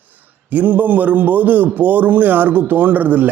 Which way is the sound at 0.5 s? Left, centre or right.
Right.